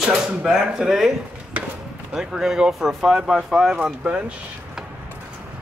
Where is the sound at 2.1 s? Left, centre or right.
Centre.